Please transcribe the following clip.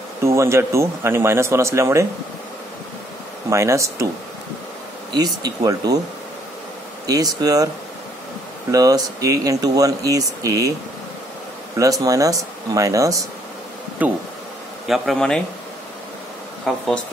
Two one जा to आणि minus one असल्यामुळे minus two is equal to a square plus a into one is a plus minus minus two. याप्रमाणे हा first.